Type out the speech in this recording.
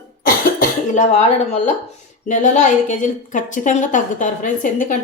ఇలా వాడడం వల్ల నెలలో 5 కేజీలు ఖచ్చితంగా తగ్గుతారు ఫ్రెండ్స్. ఎందుకంటే